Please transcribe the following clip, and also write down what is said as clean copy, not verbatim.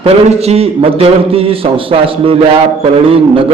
परळीची मध्यवर्ती संस्था असलेल्या परळी नगर.